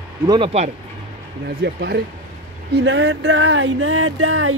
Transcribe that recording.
Unaona pale? Inaanzia pale, inaenda inaenda.